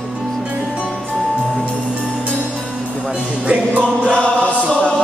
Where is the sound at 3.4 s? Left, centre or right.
Right.